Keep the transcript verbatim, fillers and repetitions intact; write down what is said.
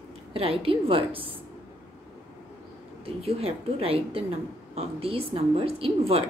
Write in words. You have to write the num of these numbers in words.